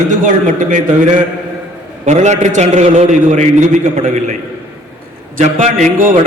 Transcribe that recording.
கருதுகோள் மட்டுமே தவிர வரலாற்றுச் சான்றுகளோடு இதுவரை நிரூபிக்கப்படவில்லை. ஜப்பான் எங்கோ.